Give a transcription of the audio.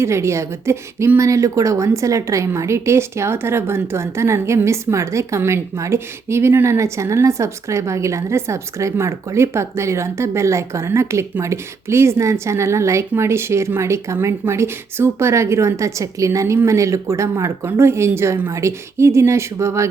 Ready ಆಗುತ್ತೆ. ನಿಮ್ಮ ಮನೆಯಲ್ಲೂ ಕೂಡ ಒಂದ್ಸಲ ಟ್ರೈ ಮಾಡಿ, ಟೇಸ್ಟ್ ಯಾವ ಥರ ಬಂತು ಅಂತ ನನಗೆ ಮಿಸ್ ಮಾಡದೆ ಕಮೆಂಟ್ ಮಾಡಿ. ನೀವಿನ್ನೂ ನನ್ನ ಚಾನಲ್ನ ಸಬ್ಸ್ಕ್ರೈಬ್ ಆಗಿಲ್ಲ ಅಂದರೆ ಸಬ್ಸ್ಕ್ರೈಬ್ ಮಾಡ್ಕೊಳ್ಳಿ, ಪಕ್ಕದಲ್ಲಿರುವಂಥ ಬೆಲ್ ಐಕಾನನ್ನು ಕ್ಲಿಕ್ ಮಾಡಿ. ಪ್ಲೀಸ್ ನನ್ನ ಚಾನಲ್ನ ಲೈಕ್ ಮಾಡಿ, ಶೇರ್ ಮಾಡಿ, ಕಮೆಂಟ್ ಮಾಡಿ. ಸೂಪರ್ ಆಗಿರುವಂಥ ಚಕ್ಲಿನ ನಿಮ್ಮ ಮನೆಯಲ್ಲೂ ಕೂಡ ಮಾಡಿಕೊಂಡು ಎಂಜಾಯ್ ಮಾಡಿ. ಈ ದಿನ ಶುಭವಾಗಿ.